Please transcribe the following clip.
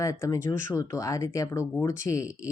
તમે જોશો તો આ રીતે આપણો ગોળ છે.